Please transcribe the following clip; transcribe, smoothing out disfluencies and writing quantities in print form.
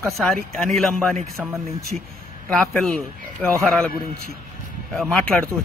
ఒకసారి అనిల్ అంబానీకి సంబంధించి రాఫెల్ వ్యవహారాల గురించి మాట్లాడుతూ.